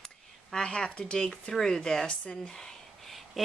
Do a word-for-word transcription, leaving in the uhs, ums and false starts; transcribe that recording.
I have to dig through this, and